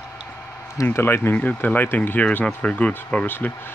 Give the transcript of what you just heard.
And the lighting here is not very good, obviously.